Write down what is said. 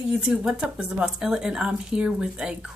YouTube, what's up? It's the Boss Ella, and I'm here with a